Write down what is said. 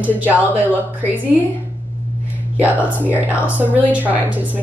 To gel, they look crazy. Yeah, that's me right now. So I'm really trying to just make